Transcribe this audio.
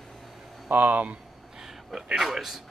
But anyways,